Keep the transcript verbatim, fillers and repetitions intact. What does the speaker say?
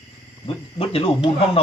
บึดบึดจะรู้บุญห้อง